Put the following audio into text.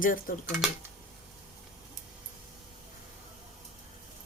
ചേർത്ത് കൊടുക്കുന്നുണ്ട്.